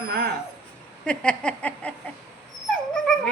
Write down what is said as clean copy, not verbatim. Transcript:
Ma.